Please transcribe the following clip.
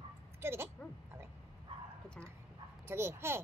쫄깃해? 응. 아, 그래? 괜찮아. 저기 회.